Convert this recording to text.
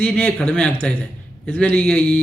ಕಡಿಮೆ ಆಗ್ತಾಯಿದೆ. ಇದ್ರಲ್ಲಿ ಈಗ ಈ.